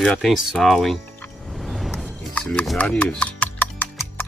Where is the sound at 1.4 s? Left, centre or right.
Centre.